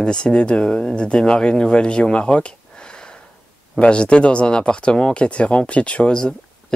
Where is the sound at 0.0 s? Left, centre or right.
Centre.